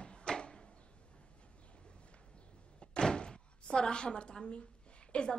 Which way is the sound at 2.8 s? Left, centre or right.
Left.